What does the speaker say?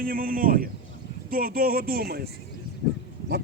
Мінімум ноги. Довго думаєш.